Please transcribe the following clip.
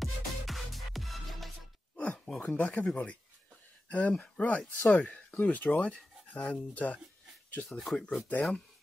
Well, welcome back everybody. Right, so glue is dried and just had a quick rub down.